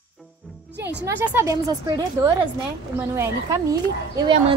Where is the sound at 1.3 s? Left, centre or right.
Centre.